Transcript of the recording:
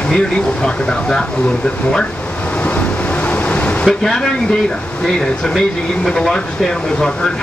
Community. We'll talk about that a little bit more. But gathering data, it's amazing, even with the largest animals on Earth,